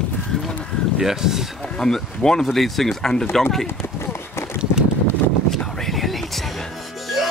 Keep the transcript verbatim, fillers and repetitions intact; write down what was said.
Yes, I'm the, one of the lead singers and a donkey. He's not really a lead singer.